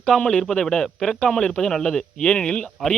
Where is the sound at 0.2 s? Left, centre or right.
Left.